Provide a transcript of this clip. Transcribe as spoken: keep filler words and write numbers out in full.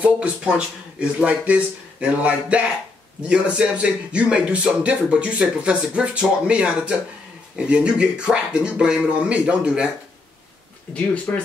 Focus punch is like this and like that. You understand what I'm saying? You may do something different, but you say Professor Griff taught me how to tell, and then you get cracked and you blame it on me. Don't do that. Do you experience